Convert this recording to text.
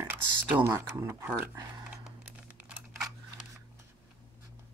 It's still not coming apart.